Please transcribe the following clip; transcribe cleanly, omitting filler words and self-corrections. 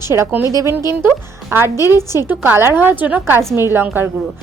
সেরকমই দেবেন কিন্তু। আর দিয়ে দিচ্ছি একটু কালার হওয়ার জন্য কাশ্মীরি লঙ্কার গুঁড়ো।